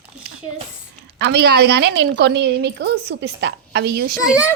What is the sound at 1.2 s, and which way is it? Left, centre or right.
A woman's voice, right.